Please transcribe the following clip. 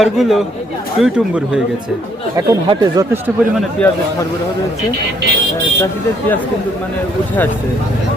ঘরগুলো টুইটুম্বুর হয়ে গেছে। এখন হাটে যথেষ্ট পরিমাণে পেঁয়াজের সরবরাহ রয়েছে। চাষিদের পেঁয়াজ কিন্তু মানে উঠে আসছে।